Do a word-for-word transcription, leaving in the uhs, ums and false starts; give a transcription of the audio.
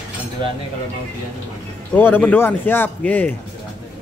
Mendoannya kalau mau dia. Oh, ada mendoan, siap, nggih.